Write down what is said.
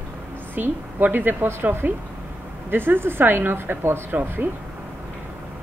See, what is apostrophe? This is the sign of apostrophe.